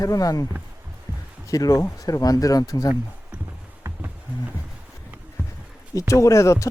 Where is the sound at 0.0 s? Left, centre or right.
Left.